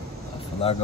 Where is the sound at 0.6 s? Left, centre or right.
Centre.